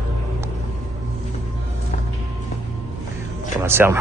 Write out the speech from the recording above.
طبعا السيارة.